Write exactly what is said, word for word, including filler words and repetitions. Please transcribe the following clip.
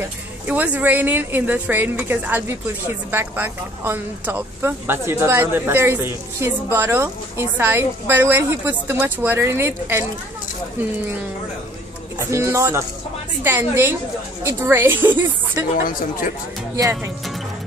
It was raining in the train because Albi put his backpack on top. But you don't know the best There is thing. His bottle inside. But when he puts too much water in it and mm, it's not, Think it's not- standing, it rains. You want some chips? Yeah, thank you.